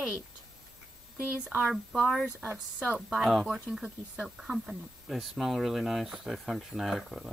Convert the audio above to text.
These are bars of soap by Fortune Cookie Soap Company. They smell really nice. They function adequately.